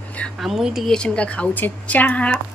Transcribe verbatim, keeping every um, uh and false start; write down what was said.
ଆଉ ମୁଇଁ ଟିକେ ଏଛେନକା ଖାଉଛେ ଚାହା।